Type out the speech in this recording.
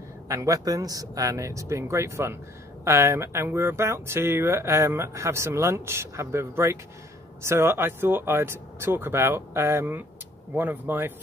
and weapons, and it's been great fun. And we're about to have some lunch, have a bit of a break. So I thought I'd talk about one of my